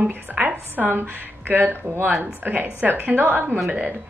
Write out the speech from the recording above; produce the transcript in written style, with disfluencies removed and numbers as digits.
Because I have some good ones. Okay, so Kindle Unlimited.